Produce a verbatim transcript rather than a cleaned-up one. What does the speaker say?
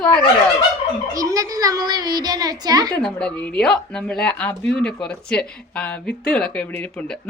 സ്വാഗതം. ഇന്നത്തെ നമ്മൾ വീഡിയോ എന്ന് വെച്ചാൽ ഇന്നത്തെ നമ്മുടെ വീഡിയോ നമ്മളെ അബിയുവിന്റെ കുറച്ച് ആ, വിത്തുകളൊക്കെ ഇവിടെ ഇരിപ്പുണ്ട്.